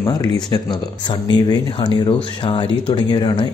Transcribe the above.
റിലീസിനെത്തുന്നത്. Sunny vein, Honey Rose, Shari തുടങ്ങിയവരാണ്.